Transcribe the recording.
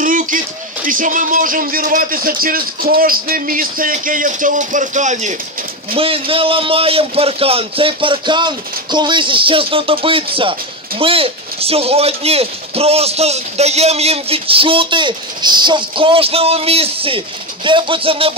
Грюкіт, і що ми можемо вірватися через кожне місце, яке є в цьому паркані. Ми не ламаємо паркан. Цей паркан колись ще знадобиться. Ми сьогодні просто даємо їм відчути, що в кожному місці, де би це не